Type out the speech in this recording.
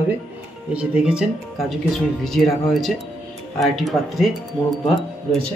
এই যে দেখেছেন কাজু কিশমিশ ভিজিয়ে রাখা হয়েছে, আর একটি পাত্রে মোরব্বা রয়েছে।